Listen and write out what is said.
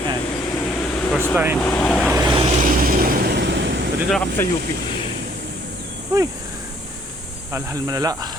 Ayan. First time. So, dito na kami sa UP. Uy! Alhal malala.